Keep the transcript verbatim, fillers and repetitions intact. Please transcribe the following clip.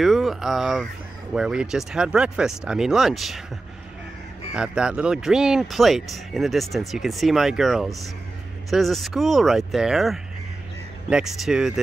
Of where we just had breakfast, I mean lunch. At that little green plate in the distance, you can see my girls. So there's a school right there next to the